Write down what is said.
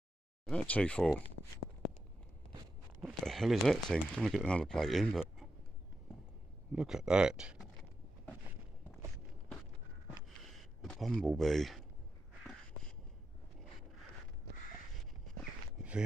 That T4. What the hell is that thing? I'm going to get another plate in, but look at that. A bumblebee.